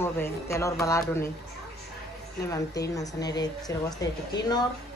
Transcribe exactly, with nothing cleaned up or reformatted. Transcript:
Be telur balado nih. Ini banting nasa nede sira gosta itu kinor.